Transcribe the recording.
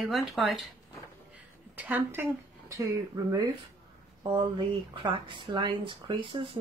I went about attempting to remove all the cracks, lines, creases.